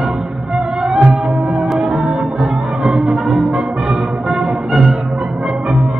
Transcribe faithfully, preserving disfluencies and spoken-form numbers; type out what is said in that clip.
(no speech)